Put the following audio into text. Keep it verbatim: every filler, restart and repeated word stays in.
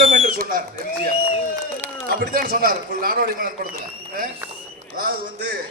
என்று சொன்னார் எம்ஜிஆர். அப்படித்தான் சொன்னார் உங்கள் நாடோடி மன்னன் படத்துல. அஹ்? அதாவது வந்து.